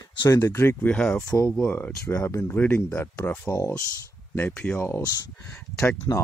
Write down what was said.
So in the Greek we have four words. We have been reading that: brephos, nepios, teknon,